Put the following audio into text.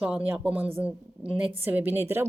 an yapmamanızın net sebebi nedir ama.